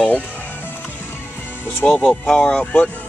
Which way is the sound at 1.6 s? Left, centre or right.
Left.